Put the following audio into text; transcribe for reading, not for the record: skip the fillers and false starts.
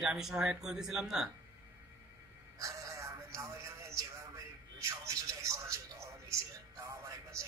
আমি সহ অ্যাড করে দিয়েছিলাম না? হ্যাঁ, আপনি তাও এখানে যেভাবে সবকিছু চেক করা ছিল তখনও দেখছিলেন, তাও আবার একবার।